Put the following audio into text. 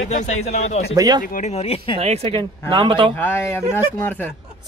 एकदम सही सलामत। भैया रिकॉर्डिंग हो रही है। एक सेकंड, नाम बताओ। हाय, अविनाश कुमार सर।